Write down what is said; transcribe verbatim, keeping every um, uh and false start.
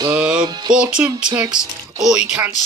The bottom text. Oh, you can't.